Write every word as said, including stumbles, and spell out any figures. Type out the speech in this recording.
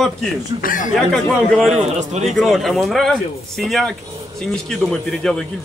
Бабки. Я как вам говорю, игрок Амонра, синяк, синячки, думаю, переделаю гильдию.